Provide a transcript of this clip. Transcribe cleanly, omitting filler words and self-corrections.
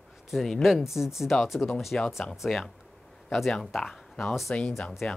就是你认知知道这个东西要长这样，要这样打，然后声音长这样。